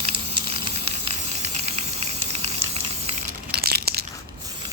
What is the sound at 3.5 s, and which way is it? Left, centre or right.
Crushing, right.